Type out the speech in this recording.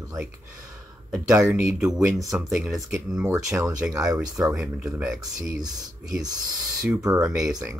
Like a dire need to win something and it's getting more challenging, I always throw him into the mix. He's super amazing.